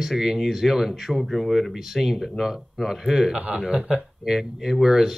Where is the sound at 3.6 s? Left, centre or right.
Centre.